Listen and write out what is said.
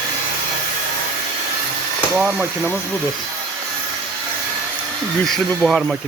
Buhar makinemiz budur. Güçlü bir buhar makinesi.